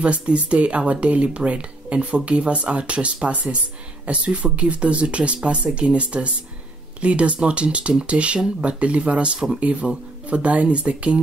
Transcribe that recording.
Give us this day our daily bread, and forgive us our trespasses, as we forgive those who trespass against us. Lead us not into temptation, but deliver us from evil. For thine is the kingdom.